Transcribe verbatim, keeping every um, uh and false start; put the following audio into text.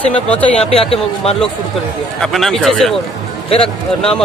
से मैं पहुंचा, यहाँ पे आके मार लोग शुरू कर दिया। आपका नाम क्या हो गया? मेरा नाम।